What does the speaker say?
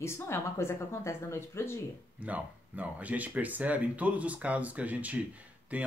Isso não é uma coisa que acontece da noite para o dia. Não, não. A gente percebe em todos os casos que a gente tem.